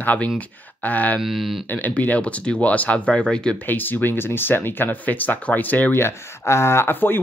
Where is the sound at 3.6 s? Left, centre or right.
Left.